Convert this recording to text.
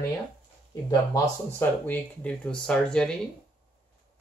If the muscles are weak due to surgery.